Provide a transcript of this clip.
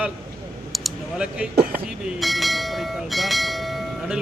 இந்த வழக்கை சிபிஐ ஒப்படைத்தால்தான்.